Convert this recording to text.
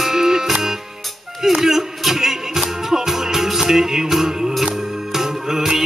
이렇게 밤을 새워 울어야.